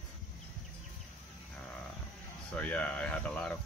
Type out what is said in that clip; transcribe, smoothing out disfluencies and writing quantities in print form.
So yeah, I had a lot of